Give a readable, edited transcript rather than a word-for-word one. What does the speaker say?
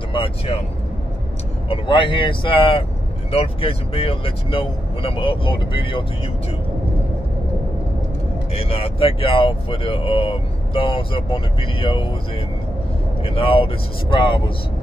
To my channel. On the right hand side, the notification bell let you know when I'm gonna upload the video to YouTube. And I thank y'all for the thumbs up on the videos and all the subscribers.